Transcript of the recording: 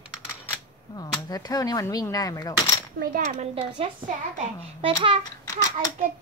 อ๋อ turtle นี่มันวิ่งได้ไหมลูก ไม่ได้มันเดินช้าๆแต่ถ้าไอ้ก็